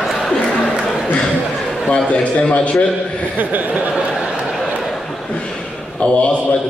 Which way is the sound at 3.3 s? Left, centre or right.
Right.